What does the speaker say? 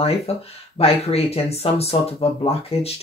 Life by creating some sort of a blockage.